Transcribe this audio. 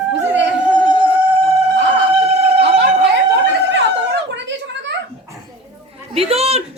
বুঝলি? আমার ভাইয়ের বউটাকে তুমি অত বড় করে দিয়েছো কেন গো? দিদুন।